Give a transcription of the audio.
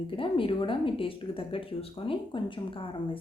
ఇక్కడ మీరు కూడా మీ టేస్ట్కి తగ్గట్టు చూసుకొని కొంచెం కారం.